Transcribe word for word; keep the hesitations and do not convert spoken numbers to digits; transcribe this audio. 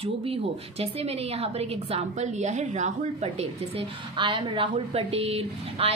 जो भी हो। जैसे मैंने यहाँ पर एक एग्जाम्पल लिया है राहुल पटेल, जैसे I am Rahul Patel, I.